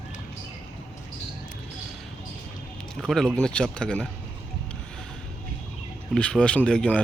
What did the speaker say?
খুব একটা লোকজনের চাপ থাকে না, পুলিশ প্রশাসন দু একজন।